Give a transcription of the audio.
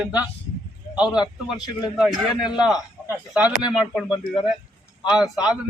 ಅವರು 10 ವರ್ಷಗಳಿಂದ ಏನೆಲ್ಲ ಸಾಧನೆ ಮಾಡ್ಕೊಂಡು ಬಂದಿದ್ದಾರೆ, ಆ ಸಾಧನೆ.